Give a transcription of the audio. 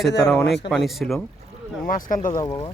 তারা অনেক পানি ছিল। মাঝখানটা যাও বাবা।